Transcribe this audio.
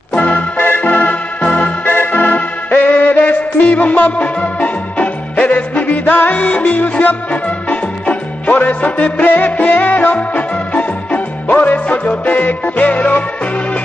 Eres mi bombón, eres mi vida y mi ilusión. Por eso te prefiero, por eso yo te quiero.